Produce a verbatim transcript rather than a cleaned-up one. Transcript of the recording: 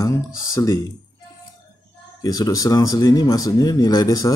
Seli. Okey, sudut selang seli ni maksudnya nilai dia